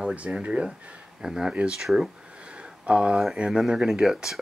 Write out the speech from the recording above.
Alexandria, and that is true. And then they're going to get